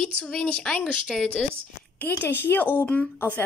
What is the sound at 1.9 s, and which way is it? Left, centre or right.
A woman's voice, left.